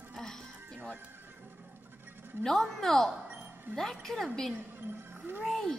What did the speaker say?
You know what? No! That could have been great.